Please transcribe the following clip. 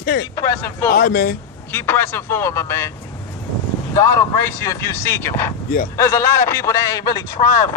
Keep pressing forward. All right, man. Keep pressing forward, my man. God will grace you if you seek him. Yeah. There's a lot of people that ain't really trying.